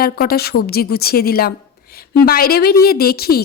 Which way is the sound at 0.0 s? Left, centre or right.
Left.